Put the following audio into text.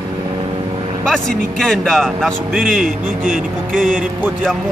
Basi nikenda nasubiri nije nipokee ripoti ya Mungu.